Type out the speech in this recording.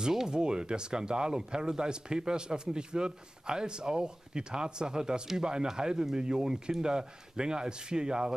Sowohl der Skandal um Paradise Papers öffentlich wird, als auch die Tatsache, dass über eine halbe Million Kinder länger als 4 Jahre